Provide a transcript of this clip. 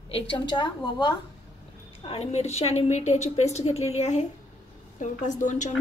1 चमचा ओवा आणि मिरची आणि मीठ याची पेस्ट घेतलेली आहे जवळपास 2 चमचे.